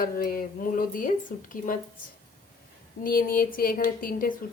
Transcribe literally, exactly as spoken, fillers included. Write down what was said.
আর মূলো দিয়ে শুটকি মাছ নিয়ে নিয়েছি। এখানে তিনটে।